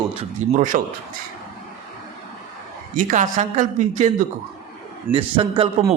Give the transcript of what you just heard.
అవుతుంది, మృష అవుతుంది. ఇక సంకల్పించేందుకు నిస్సంకల్పము.